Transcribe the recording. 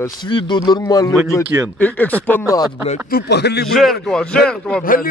С виду нормальный, Манекен. Блядь, экспонат, блядь. Тупо голимый. Жертва, жертва, блядь.